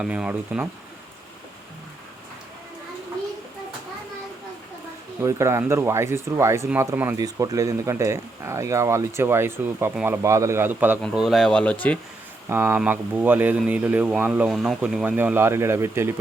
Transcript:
మేము అడుగుతున్నాం. ఇక్కడ అందరూ వాయిస్ ఇస్తారు, వాయిస్ మాత్రం మనం తీసుకోవట్లేదు. ఎందుకంటే ఇక వాళ్ళు ఇచ్చే వాయిస్ పాపం వాళ్ళ బాధలు కాదు. 11 రోజులు వాళ్ళు వచ్చి మాకు బువ్వ లేదు, నీళ్ళు లేవు, వానలో ఉన్నాం, కొన్ని మంది లారీలు ఈడ పెట్టి వెళ్ళిపోయి.